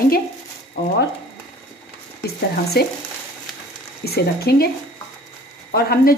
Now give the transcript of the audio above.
और इस तरह से इसे रखेंगे। और हमने।